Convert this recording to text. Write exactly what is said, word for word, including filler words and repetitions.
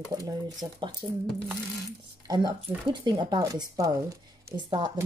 We've got loads of buttons. And the good thing about this bow is that the